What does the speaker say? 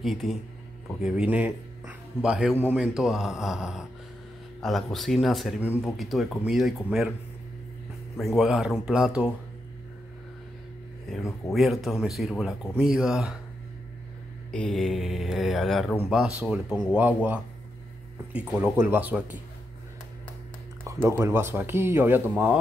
Kitty, porque vine, bajé un momento a la cocina a servirme un poquito de comida y comer. Vengo a agarrar un plato, unos cubiertos, me sirvo la comida, agarro un vaso, le pongo agua y coloco el vaso aquí. Coloco el vaso aquí, yo había tomado